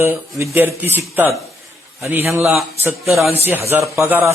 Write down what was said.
विद्यार्थी शिकतात आणि ह्यांना 70-80 हजार पगार.